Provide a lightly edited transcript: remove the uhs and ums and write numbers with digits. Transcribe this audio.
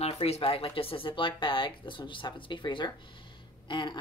Not a freezer bag, like just a Ziploc bag. This one just happens to be freezer. And